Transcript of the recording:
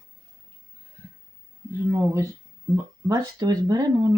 Знову, бачите, ось беремо, воно.